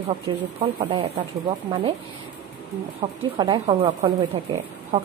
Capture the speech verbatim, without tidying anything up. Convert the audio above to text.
শক্তিৰ যোগফল সদায় এটা ধ্ৰুৱক, মানে শক্তি সদায় সংৰক্ষণ হৈ থাকে।